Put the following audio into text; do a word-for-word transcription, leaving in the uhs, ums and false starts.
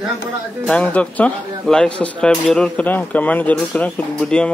Thanks दोस्तों, like subscribe जरूर करें, कमेंट जरूर करें कुछ वीडियो में।